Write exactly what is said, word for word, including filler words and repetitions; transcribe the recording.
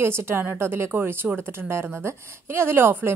വെച്ചിട്ടാണ് കേട്ടോ അതിലേക്ക് ഒഴിച്ചു കൊടുത്തിട്ടുണ്ടായിരുന്നത്. ഇനി അത് ലോ ഫ്ലെയിം.